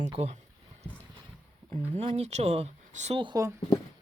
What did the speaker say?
Ну нічого, сухо.